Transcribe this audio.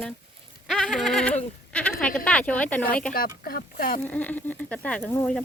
นั่น ขายกระต่ายช่วยแต่น้อยกะ กลับกลับกลับ กระต่ายก็งู.